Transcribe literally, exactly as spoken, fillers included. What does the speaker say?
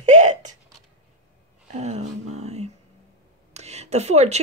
Pit. Oh my. The four